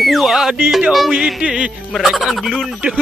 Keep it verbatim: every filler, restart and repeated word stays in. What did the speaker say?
Wadidaw, widih, mereka gelundung.